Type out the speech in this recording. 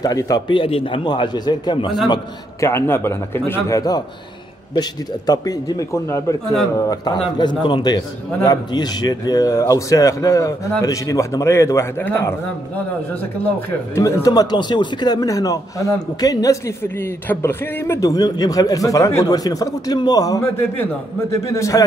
تاع les tapis هذه نعموها على الجزائر كاملة. كعنابه هنا كان المسجد هذا باش ال tapis ديما يكون على بالك، راك تعرف لازم يكون نظيف، العبد يسجد أوساخ لا رجلين، واحد مريض واحد، راك تعرف. نعم، لا لا، جزاك الله خير. أنتم تلونسيو الفكرة من هنا. وكاين الناس اللي تحب الخير يمدوا اليوم 1000 فرنك غدوه 2000 فرنك وتلموها. ماذا بينا، ماذا بينا. شحال؟